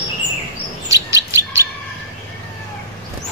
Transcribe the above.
(no speech)